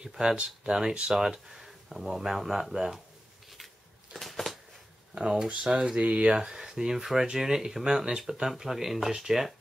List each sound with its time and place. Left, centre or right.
0.7 s speech: centre
3.4 s a sound: centre
5.1 s speech: right